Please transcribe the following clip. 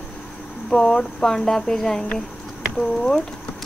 Board पांडा पे जाएंगे, board.